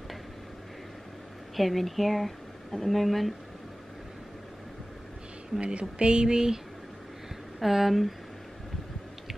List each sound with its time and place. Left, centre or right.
1.6 s speech: centre
5.6 s speech: right
7.6 s speech: centre